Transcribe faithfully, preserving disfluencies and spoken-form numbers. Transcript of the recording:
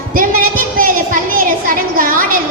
திருமணத்தின் பேரு பல்வேறு சடங்குகள், ஆடல்கள்.